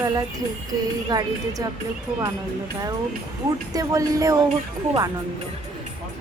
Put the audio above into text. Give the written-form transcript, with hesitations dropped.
বেলা থেকেই গাড়িতে চাপলে খুব আনন্দ পায়। ও ঘুরতে বললে ও খুব আনন্দ।